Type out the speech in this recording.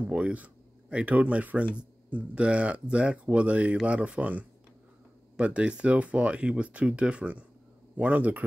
Boys. I told my friends that Zach was a lot of fun, but they still thought he was too different. One of the